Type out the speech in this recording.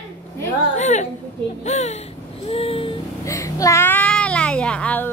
Yo, Lah, lah ya Allah.